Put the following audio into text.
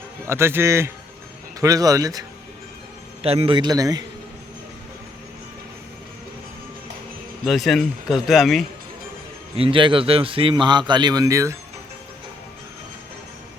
आताचे थोडेच वाजलेत, टाईम बघितला नाही मी. दर्शन करतोय आम्ही, एन्जॉय करतोय श्री महाकाली मंदिर.